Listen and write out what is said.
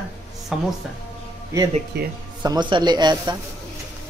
समोसा, ये देखिए समोसा ले आया था।